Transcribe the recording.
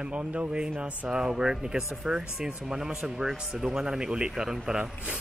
I'm on the way na sa work ni Christopher. Since human naman siya work, so dungan na namin uli karon para.